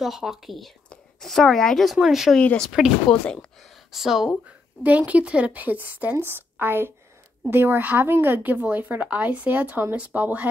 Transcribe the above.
The hockey. Sorry, I just want to show you this pretty cool thing. So, thank you to the Pistons. They were having a giveaway for the Isaiah Thomas bobblehead.